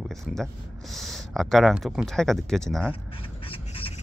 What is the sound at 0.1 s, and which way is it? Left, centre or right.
Speech, centre.